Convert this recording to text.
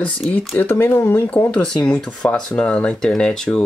E eu também não encontro assim muito fácil na internet.